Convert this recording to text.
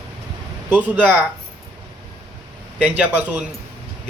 तो सुद्धा त्यांच्यापासून.